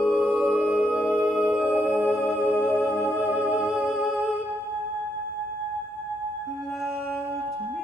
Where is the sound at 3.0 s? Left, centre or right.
Right.